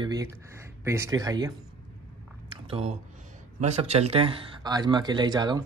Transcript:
अभी एक पेस्ट्री खाई है, तो बस अब चलते हैं। आज मैं अकेला ही जा रहा हूँ।